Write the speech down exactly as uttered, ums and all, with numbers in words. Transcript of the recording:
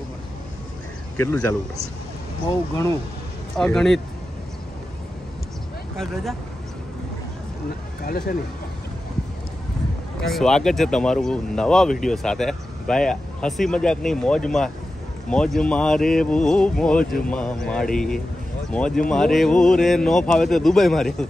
કેટલું ચાલવું પડશે? બહુ ઘણું, અગણિત. કાલ રજા? કાલે છે ને. સ્વાગત છે તમારું નવા વિડીયો સાથે. ભાઈ, હસી મજાક નહીં, મોજમાં મોજમાં રેવું, મોજમાં માડી, મોજમાં રેવું રે. નો ફાવે તો દુબઈમાં રેવું.